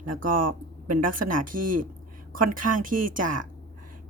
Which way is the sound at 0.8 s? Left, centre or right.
Right.